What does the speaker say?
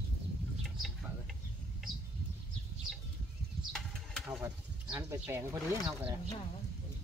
เฮาก็หันไปแปลงพอดี เฮาก็ได้